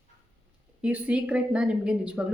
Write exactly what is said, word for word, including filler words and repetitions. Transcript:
ಈ ಸೀಕ್ರೆಟ್ನ ನಿಮಗೆ ನಿಜವಾಗ್ಲೂ.